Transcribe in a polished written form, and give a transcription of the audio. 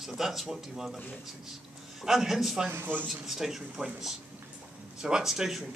So that's what dy by dx is. And hence find the coordinates of the stationary points. So at stationary